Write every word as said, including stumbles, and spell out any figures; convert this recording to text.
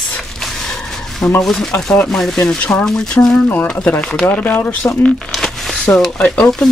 Um, I wasn't, I thought it might have been a charm return or that I forgot about or something. So I opened